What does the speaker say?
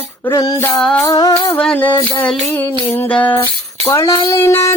ವೃಂದಾವನದಲ್ಲಿ ನಿಂದ ಕೊಳಲಿನ.